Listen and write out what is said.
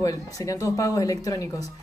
Serían todos pagos electrónicos.